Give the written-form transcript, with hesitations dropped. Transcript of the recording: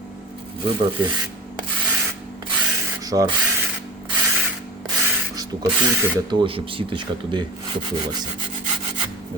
Вибрати шар штукатурки для того, щоб сіточка туди втопилася.